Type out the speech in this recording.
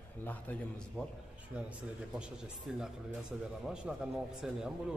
Laxtagimiz bor. Shularni sizlarga boshqacha stilda qilib yasab beraman. Shunaqa non qilsanglar ham bo'laveradi.